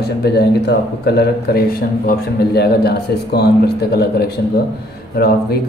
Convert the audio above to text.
Option पे जाएंगे तो आपको कलर करेक्शन का ऑप्शन मिल जाएगा, जहाँ से इसको ऑन कर सकते हैं कलर करेक्शन को, और ऑफ भी।